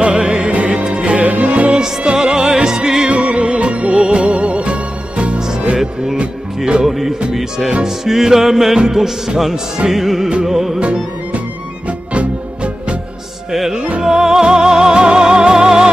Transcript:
Itkien mustalaisviulu tuo. Se tulkki on ihmisen sydämen tuskan silloin. Se.